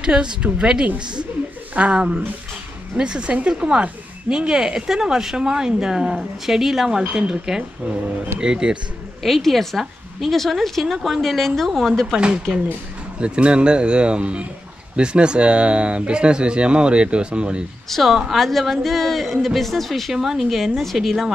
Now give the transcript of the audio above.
To weddings. Mister Senthilkumar, நீங்கள் எத்தனை வருஷமாக இந்த செடியெலாம் வளர்த்துன்னு இருக்கேன்? 8 இயர்ஸ். 8 இயர்ஸா? நீங்கள் சொன்ன சின்ன குழந்தையிலேருந்தும் வந்து பண்ணியிருக்கேன்னு. இல்லை, சின்ன இது பிஸ்னஸ் விஷயமா ஒரு 8 வருஷம் பண்ணியிருக்கேன். ஸோ அதில் வந்து இந்த பிஸ்னஸ் விஷயமா நீங்கள் என்ன செடியெலாம்?